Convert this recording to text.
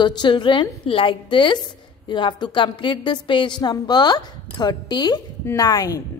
So children, like this, you have to complete this page number 39.